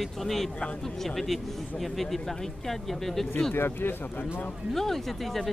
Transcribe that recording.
Tourné partout, il y avait des barricades, il y avait de tout. Ils étaient à pied certainement. Non, ils avaient.